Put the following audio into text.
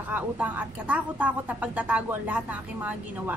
Pagkakautang at katakot-takot na pagtatago ang lahat ng aking mga ginawa.